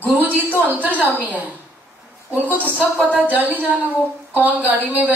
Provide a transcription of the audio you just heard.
गुरु जी तो अंतर्जामी है, उनको तो सब पता, जानी जाना वो कौन गाड़ी में।